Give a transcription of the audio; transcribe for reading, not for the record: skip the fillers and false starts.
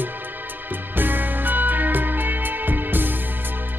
(no speech)